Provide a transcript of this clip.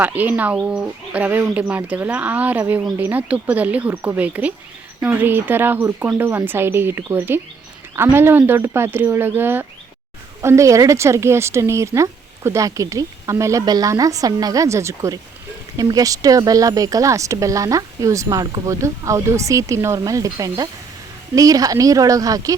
ಏನು ನಾವು ರವೆ ಉಂಡೆ ಮಾಡ್ತೇವಲ್ಲ, ಆ ರವೆ ಉಂಡಿನ ತುಪ್ಪದಲ್ಲಿ ಹುರ್ಕೋಬೇಕ್ರಿ. ನೋಡಿರಿ, ಈ ಥರ ಹುರ್ಕೊಂಡು ಒಂದು ಸೈಡಿಗೆ ಇಟ್ಕೋರಿ. ಆಮೇಲೆ ಒಂದು ದೊಡ್ಡ ಪಾತ್ರೆ ಒಳಗೆ ಒಂದು 2 ಚರ್ಗಿಯಷ್ಟು ನೀರನ್ನ ಕುದಾಕಿಡ್ರಿ. ಆಮೇಲೆ ಬೆಲ್ಲನ ಸಣ್ಣಗೆ ಜಜ್ಕೋರಿ. ನಿಮ್ಗೆ ಎಷ್ಟು ಬೆಲ್ಲ ಬೇಕಲ್ಲ ಅಷ್ಟು ಬೆಲ್ಲನ ಯೂಸ್ ಮಾಡ್ಕೋಬೋದು. ಅದು ಸಿಹಿ ತಿನ್ನೋರ ಮೇಲೆ ಡಿಪೆಂಡ್. ನೀರೊಳಗೆ ಹಾಕಿ.